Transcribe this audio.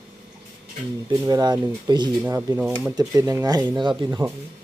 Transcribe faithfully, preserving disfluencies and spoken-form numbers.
อืมเป็นเวลาหนึ่งปีนะครับ พี่น้องมันจะเป็นยังไงนะครับ พี่น้อง